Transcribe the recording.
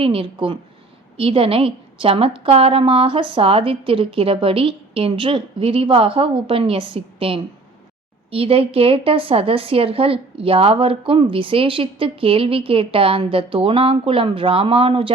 நிற்கும். இதனை சமத்காரமாக சாதித்திருக்கிறபடி என்று விரிவாக உபன்யசித்தேன். இதைக் கேட்ட சதஸ்யர்கள் யாவர்க்கும் விசேஷித்து கேள்வி கேட்ட அந்த தோணாங்குளம் ராமானுஜ.